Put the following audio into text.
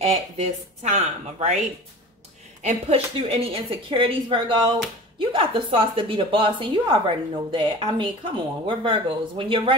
at this time, all right? And push through any insecurities, Virgo. You got the sauce to be the boss, and you already know that. I mean, come on, we're Virgos. When you're ready.